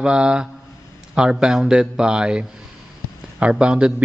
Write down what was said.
Are bounded